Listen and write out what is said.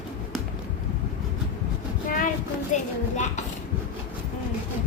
ഞാൻ ആർക്കും തരൂല.